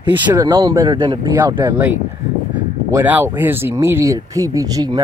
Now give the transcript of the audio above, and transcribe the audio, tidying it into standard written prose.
He should have known better than to be out that late without his immediate PBG